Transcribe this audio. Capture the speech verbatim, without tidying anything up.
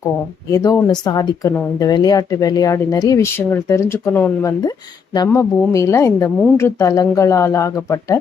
ஏதோ ஒன்று சாதிக்கணும், இந்த விளையாட்டு விளையாடி நிறைய விஷயங்கள் தெரிஞ்சுக்கணும்னு வந்து நம்ம பூமியில இந்த மூன்று தளங்களால் ஆகப்பட்ட.